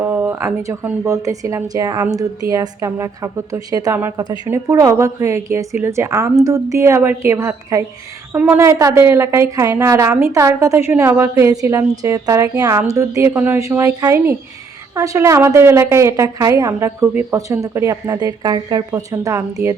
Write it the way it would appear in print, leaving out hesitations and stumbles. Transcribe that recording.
আমি যখন বলতেছিলাম যে আম দুধ দিয়ে আজকে আমরা খাবো, তো সে তো আমার কথা শুনে পুরো অবাক হয়ে গিয়েছিল যে আম দুধ দিয়ে আবার কে ভাত খায়, মনে হয় তাদের এলাকায় খায় না। আর আমি তার কথা শুনে অবাক হয়েছিলাম যে তারা কি আম দুধ দিয়ে কোনো সময় খায়নি। আসলে আমাদের এলাকায় এটা খাই, আমরা খুবই পছন্দ করি। আপনাদের কার কার পছন্দ আম দিয়ে?